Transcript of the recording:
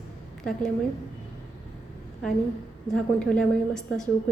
टाकल्यामुळे आणि झाकून ठेवल्यामुळे मस्त अशी उकळी.